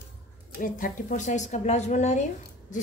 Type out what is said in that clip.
मैं 34 साइज का ब्लाउज बना रही हूँ।